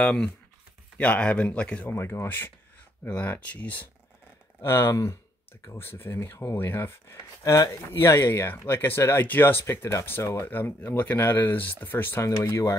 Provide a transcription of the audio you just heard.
Yeah, I haven't, like, oh my gosh, look at that, jeez. The Ghost of Vimy, holy heck. Yeah. Like I said, I just picked it up, so I'm looking at it as the first time the way you are.